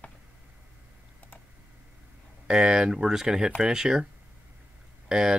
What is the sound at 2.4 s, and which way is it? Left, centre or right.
Speech, centre.